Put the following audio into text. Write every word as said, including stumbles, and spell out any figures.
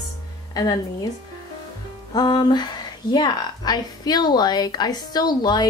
And then these. Um, yeah, I feel like I still like